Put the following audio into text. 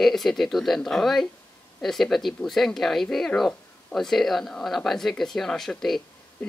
Et c'était tout un travail, ces petits poussins qui arrivaient. Alors, on a pensé que si on achetait une